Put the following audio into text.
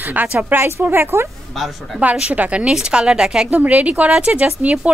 আচ্ছা, প্রাইস পড়বে এখন 1200 টাকা। 1200 টাকা। নেক্সট কালার দেখা, একদম রেডি করা আছে, জাস্ট নিয়ে।